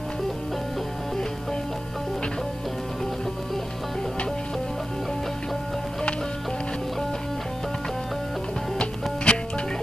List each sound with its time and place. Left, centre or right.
8.7 s music: left